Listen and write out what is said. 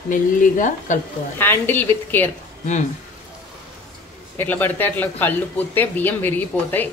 మెల్లిగా కలుపుకోవాలి. Handle with care. ఎట్లా పడితే అట్లా కళ్ళు పోతే బియ్యం విరిగిపోతాయి.